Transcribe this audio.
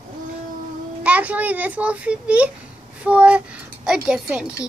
Actually, this will be for a different teacher.